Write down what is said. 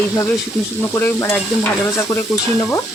এইভাবে শুকনো শুকনো করে মানে একদম ভাজা ভাজা করে কষিয়ে নেবো।